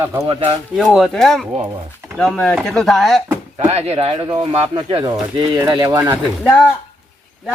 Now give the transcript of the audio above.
ઘઉં હતા. એવું હતું એમ? હોવે. તો અમે કેટલું થાય? થાય છે, રાયડો તો માપનો છે, તો હજી એડા લેવાના છે. એટલે.